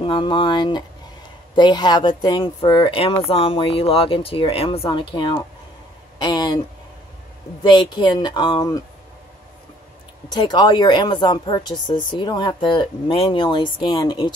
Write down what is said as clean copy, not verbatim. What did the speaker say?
Online, they have a thing for Amazon where you log into your Amazon account and they can take all your Amazon purchases, so you don't have to manually scan each